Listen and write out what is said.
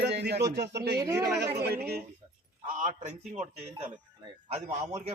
దీంట్లో వచ్చేస్తుంటే ఈ నీరు ఎలాగెళ్తుంది బయటికి? ఆ ట్రెంచింగ్ ఒకటి చేయించాలి. అది మామూలుగా.